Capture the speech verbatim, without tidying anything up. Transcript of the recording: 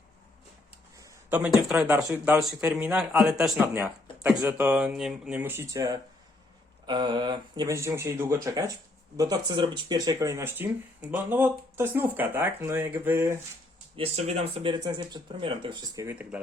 To będzie w trochę dalszych, dalszych terminach, ale też na dniach. Także to nie, nie musicie, e, nie będziecie musieli długo czekać, bo to chcę zrobić w pierwszej kolejności, bo, no bo to jest nówka, tak? No jakby jeszcze wydam sobie recenzję przed premierą tego wszystkiego i tak dalej.